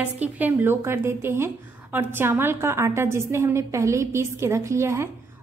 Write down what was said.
Gas की flame low कर देते हैं और चावल का आटा जिसने हमने पहले ही पीस के रख लिया है।